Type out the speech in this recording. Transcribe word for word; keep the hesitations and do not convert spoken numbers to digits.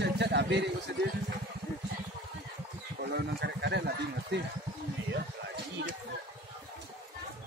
Cat habis dia dia. Kalau nang karek-karek lebih ngerti. Iya, lagi dia.